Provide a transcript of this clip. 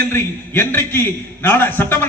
என்று என்றைக்கு சட்டமன்ற.